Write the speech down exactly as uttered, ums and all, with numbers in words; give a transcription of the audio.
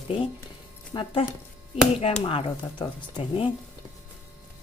ಮತ್ತು ಈಗ ಮಾಡೋದು ತೋರಿಸ್ತೇನೆ.